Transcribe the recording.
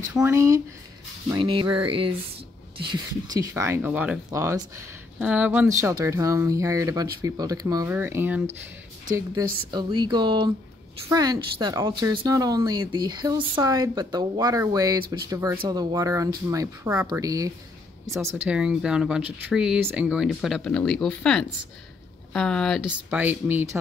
20. My neighbor is defying a lot of laws. One, the shelter at home. He hired a bunch of people to come over and dig this illegal trench that alters not only the hillside, but the waterways, which diverts all the water onto my property. He's also tearing down a bunch of trees and going to put up an illegal fence, despite me telling